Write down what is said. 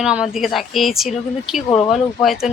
আমার দিকে তাকিয়েই ছিল, কিন্তু কী করবো বলো, উপায় তো।